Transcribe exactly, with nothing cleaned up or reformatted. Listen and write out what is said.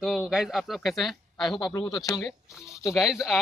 तो गाइज आप लोग कैसे हैं? I hope आप लोग बहुत अच्छे होंगे। तो गाइज।